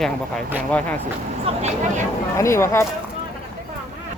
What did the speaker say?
งบ่ขายแพง150อันนี้วะครับ